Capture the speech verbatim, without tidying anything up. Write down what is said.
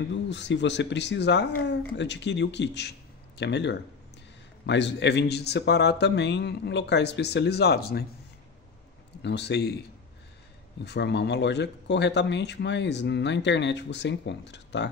Se você precisar, adquirir o kit, que é melhor. Mas é vendido separado também em locais especializados, né? Não sei informar uma loja corretamente, mas na internet você encontra, tá?